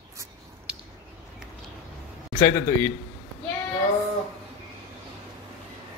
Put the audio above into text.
Excited to eat? Yes!